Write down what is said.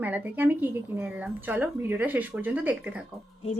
মেলা থেকে আমি কী কী কিনে এলাম, চলো ভিডিওটা শেষ পর্যন্ত দেখতে থাকো। এই।